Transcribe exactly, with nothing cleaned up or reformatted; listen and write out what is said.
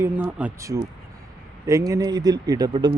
അച്ചു എങ്ങനെ ഇതിൽ ഇടപെടും?